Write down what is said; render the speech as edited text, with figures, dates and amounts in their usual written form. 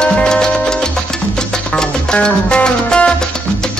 (no speech)